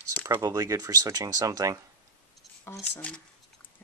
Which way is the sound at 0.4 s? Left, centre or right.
Right.